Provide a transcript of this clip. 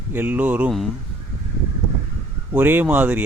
எல்லோரும் ஒரே மாதிரி.